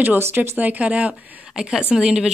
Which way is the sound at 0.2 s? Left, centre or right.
Right.